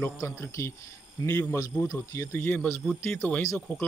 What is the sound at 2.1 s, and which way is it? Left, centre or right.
Speech, left.